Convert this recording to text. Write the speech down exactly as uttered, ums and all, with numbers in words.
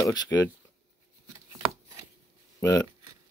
That looks good. But